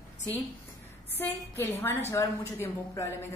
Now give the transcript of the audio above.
¿Sí? Sé que les van a llevar mucho tiempo probablemente.